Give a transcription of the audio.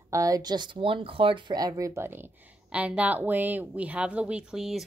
Just one card for everybody. And that way we have the weeklies.